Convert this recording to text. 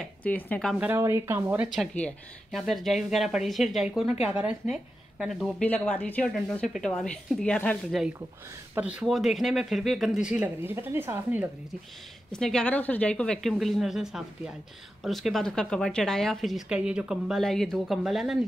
तो इसने काम करा और एक काम और अच्छा किया है। यहाँ पे रजाई वगैरह पड़ी थी, रजाई को ना क्या करा इसने, मैंने धूप भी लगवा दी थी और डंडों से पिटवा भी दिया था रजाई को, पर वो देखने में फिर भी गंदी सी लग रही थी, पता नहीं साफ़ नहीं लग रही थी। इसने क्या करा, उस रजाई को वैक्यूम क्लीनर से साफ़ किया आज, और उसके बाद उसका कवर चढ़ाया। फिर इसका ये जो कंबल है, ये दो कंबल है ना।